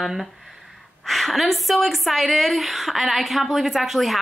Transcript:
And I'm so excited, and I can't believe it's actually happening.